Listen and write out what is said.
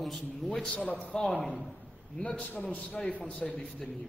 Ons nooit sal laat gaan nie. Niks kan ons skei van sy liefde nie.